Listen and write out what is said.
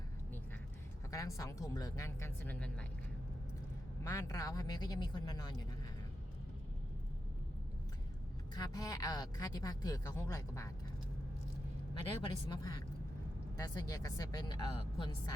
นี่ค่ะ เขากำลัง2 ทุ่มเลิกงานกันสนั่นหวั่นไหวค่ะ บ้านเราอพาร์ตเมนต์ก็ยังมีคนมานอนอยู่นะคะ ค่าที่พักถือก็600กว่าบาทค่ะ มาเด้อบริษัทมาพัก แต่ส่วนใหญ่ก็จะเป็นคนส